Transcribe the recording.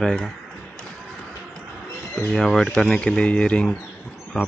रहेगा। तो ये अवॉइड करने के लिए ये रिंग।